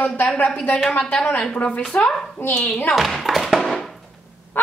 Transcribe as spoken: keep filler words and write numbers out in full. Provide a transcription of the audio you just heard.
¿Tan rápido ya mataron al profesor? No.